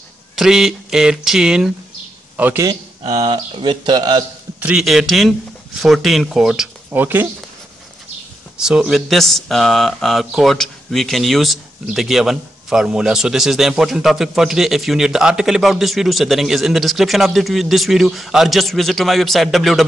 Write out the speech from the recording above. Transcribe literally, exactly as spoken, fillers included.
three eighteen, okay, uh, with uh, three eighteen fourteen code. Okay, so with this uh, uh, code we can use the given formula. So this is the important topic for today. If you need the article about this video, so the link is in the description of this video, or just visit to my website w w w.